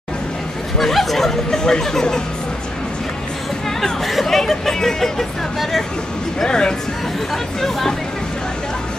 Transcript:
Way short. Way short. Hey, parents. Is that better? Parents. Let's do a laughing picture like that.